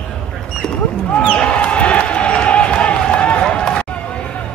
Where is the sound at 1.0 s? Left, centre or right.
Left.